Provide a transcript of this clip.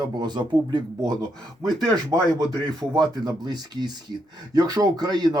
Добро, за public bono. Ми теж маємо дрейфувати на Близький Схід. Якщо Україна